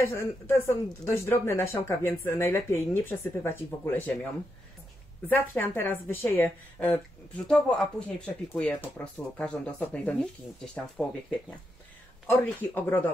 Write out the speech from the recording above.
To są dość drobne nasionka, więc najlepiej nie przesypywać ich w ogóle ziemią. Zatrwian teraz wysieję rzutowo, a później przepikuję po prostu każdą do osobnej doniczki gdzieś tam w połowie kwietnia. Orliki ogrodowe.